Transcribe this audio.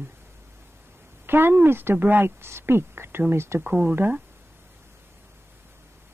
Can Mr. Bright speak to Mr. Calder?